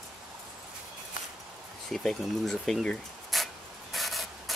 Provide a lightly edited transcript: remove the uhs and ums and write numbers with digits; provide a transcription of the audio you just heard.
See if I can lose a finger.